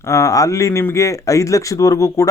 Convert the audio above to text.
ಅಲ್ಲಿ ನಿಮಗೆ 5 ಲಕ್ಷದವರೆಗೂ ಕೂಡ.